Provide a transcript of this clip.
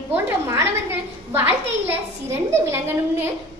போன்ற மாணவர்கள் வாழ்க்கையில சிறந்து விளங்கணும்னு.